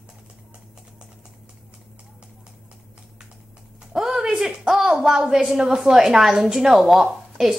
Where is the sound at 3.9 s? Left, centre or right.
Centre.